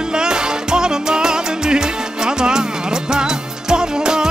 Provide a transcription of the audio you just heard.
Orlan.